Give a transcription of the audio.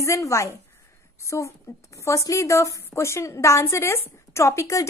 Reason why. So firstly, the answer is tropical.